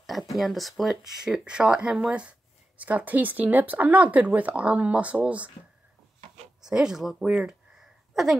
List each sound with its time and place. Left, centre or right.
0.0 s speech: centre
6.6 s speech: centre
7.2 s a sound: centre